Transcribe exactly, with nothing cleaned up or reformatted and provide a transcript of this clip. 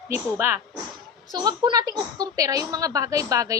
Di po ba? So, wag po nating kumpara yung mga bagay-bagay.